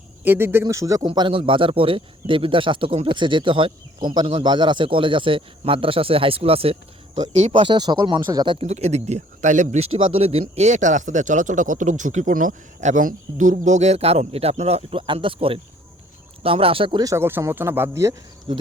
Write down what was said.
এদিক দিয়ে কিন্তু সোজা কোম্পানিগঞ্জ বাজার পরে দেবিদ্বার স্বাস্থ্য কমপ্লেক্সে যেতে হয়। কোম্পানিগঞ্জ বাজার আছে, কলেজ আছে, মাদ্রাসা আছে, হাই স্কুল আছে। তো এই পাশে সকল মানুষের যাতায়াত কিন্তু এদিক দিয়ে। তাইলে বৃষ্টি বাদলের দিন এই একটা রাস্তা দিয়ে চলাচলটা কতটুকু ঝুঁকিপূর্ণ এবং দুর্ভোগের কারণ, এটা আপনারা একটু আন্দাজ করেন। তো আমরা আশা করি সকল সমালোচনা বাদ দিয়ে যদি